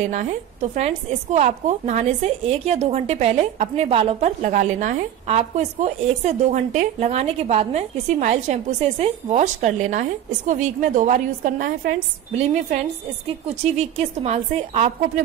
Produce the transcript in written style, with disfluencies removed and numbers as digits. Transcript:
लेना है। तो फ्रेंड्स, इसको आपको नहाने से 1 या 2 घंटे पहले अपने बालों पर लगा लेना है। आपको इसको 1 से 2 घंटे लगाने के बाद में किसी माइल्ड शैम्पू से इसे वॉश कर लेना है। इसको वीक में 2 बार यूज करना है friends. Believe me friends, इसके कुछ ही वीक के इस्तेमाल से आपको अपने